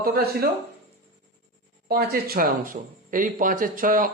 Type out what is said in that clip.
কতটা ছিল? 5-এর 6 অংশ। এই 5-এর 6।